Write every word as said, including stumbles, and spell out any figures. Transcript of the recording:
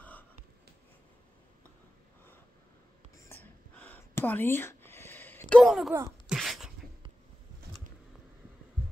Buddy, go on the ground.